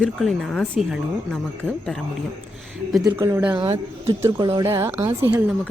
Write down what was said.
பித்ருக்களின் ஆசிகளும் நமக்கு பெற முடியும். பித்ருக்களோட ஆசைகள் நமக்கு.